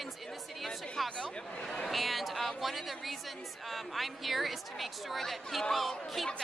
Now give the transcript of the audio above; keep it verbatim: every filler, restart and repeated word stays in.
In the city of Chicago, and uh, one of the reasons um, I'm here is to make sure that people keep